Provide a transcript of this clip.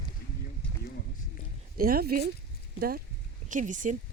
Die jonge gasten daar? Ja, veel. Daar. Ik heb zien.